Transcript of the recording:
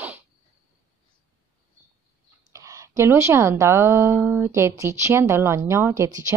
Ces lub sij hawm ntawd ces txiv tshiab ntawd los nyob ces txiv tshiab.